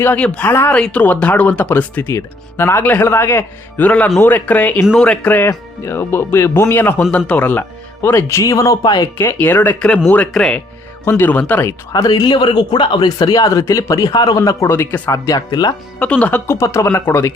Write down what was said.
ಹೀಗಾಗಿ ಬಹಳ ರೈತರು ಒದ್ದಾಡುವಂಥ ಪರಿಸ್ಥಿತಿ ಇದೆ. ನಾನು ಆಗಲೇ ಹೇಳಿದಾಗೆ ಇವರೆಲ್ಲ 100 ಎಕರೆ 200 ಎಕರೆ ಭೂಮಿಯನ್ನು ಹೊಂದಂಥವರಲ್ಲ. ಅವರ ಜೀವನೋಪಾಯಕ್ಕೆ 2 ಎಕರೆ 3 ಎಕರೆ ಹೊಂದಿರುವಂಥ ರೈತರು. ಆದರೆ ಇಲ್ಲಿಯವರೆಗೂ ಕೂಡ ಅವರಿಗೆ ಸರಿಯಾದ ರೀತಿಯಲ್ಲಿ ಪರಿಹಾರವನ್ನು ಕೊಡೋದಕ್ಕೆ ಸಾಧ್ಯ ಆಗ್ತಿಲ್ಲ, ಮತ್ತೊಂದು ಹಕ್ಕು ಪತ್ರವನ್ನು ಕೊಡೋದಕ್ಕೆ.